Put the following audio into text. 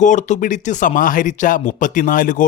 കോർത്തുപിടിച്ച് സമാഹരിച്ച 34 കോടി.